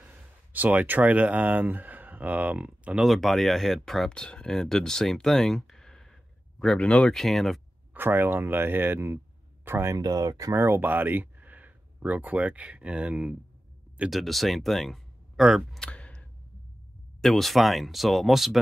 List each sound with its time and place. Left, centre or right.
0.0 s speech: right
3.0 s speech: centre
7.2 s speech: centre
7.9 s speech: right
9.8 s speech: right
10.5 s speech: right
10.8 s speech: right
14.1 s speech: centre
15.8 s clicking: centre
17.2 s speech: centre